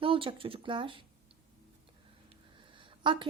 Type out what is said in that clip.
Ne olacak çocuklar? Akrep.